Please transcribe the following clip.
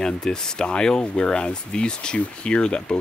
and this style, whereas these two here that both